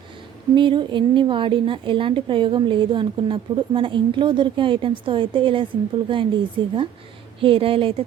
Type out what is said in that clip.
మీరు ఎన్ని వాడినా ఎలాంటి ప్రయోగం లేదు అనుకున్నప్పుడు మన ఇంట్లో దొరికే ఐటమ్స్తో అయితే ఇలా సింపుల్గా అండ్ ఈజీగా హెయిర్ ఆయిల్ అయితే.